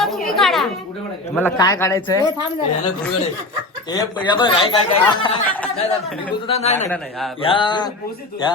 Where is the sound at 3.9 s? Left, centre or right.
Centre.